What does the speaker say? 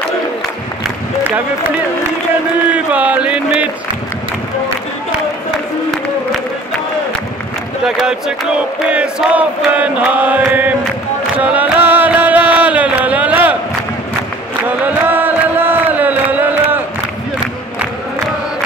Ja, wir fliegen überall hin mit. Der geilste Club ist Hoffenheim. Schalalalalalalala. Schalalalalalalala.